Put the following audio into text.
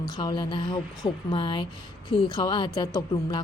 เขาแล้วนะคะหกไม้ คือเขาอาจจะตกหลุมรัก